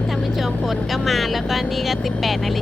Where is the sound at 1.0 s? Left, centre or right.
Centre.